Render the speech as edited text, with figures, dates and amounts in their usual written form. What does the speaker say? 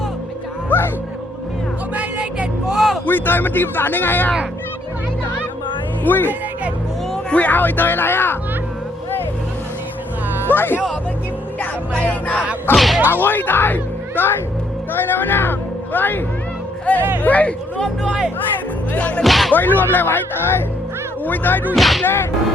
เฮ้ย เขาไม่เลขเด็ดกู อุ้ยเตยมันทีมสารได้ไงอ่ะ อุ้ย ไม่เลขเด็ดกู อุ้ยเอาไอ้เตยอะไรอ่ะ เฮ้ย เดี๋ยวเมื่อกี้มึงด่ากูไปเองนะ เอาเฮ้ยเตยเตยเตยแล้วเนี่ยเฮ้ย เฮ้ย ร่วมด้วยเฮ้ยมึงเสือกเลย เฮ้ยรวมเลยไว้เตยอุ้ยเตยดูยำเลย